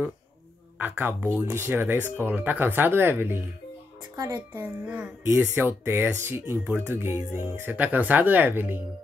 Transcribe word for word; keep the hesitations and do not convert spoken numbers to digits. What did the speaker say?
Acabou de chegar da escola. Tá cansado, Evelyn? Esse é o teste em português, hein? Você tá cansado, Evelyn?